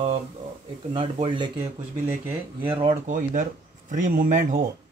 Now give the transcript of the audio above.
एक nut bolt लेके कुछ भी लेके ये रॉड को इधर फ्री मूवमेंट हो।